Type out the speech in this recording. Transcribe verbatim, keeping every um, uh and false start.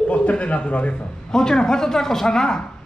Postre de naturaleza. Hostia, nos falta otra cosa más.